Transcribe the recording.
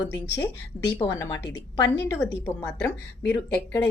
రూపొందించే దీపం అన్నమాట ఇది. 12వ దీపం మాత్రం మీరు ఎక్కడ